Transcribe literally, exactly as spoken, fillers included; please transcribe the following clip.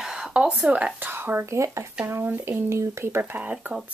Also at Target, I found a new paper pad called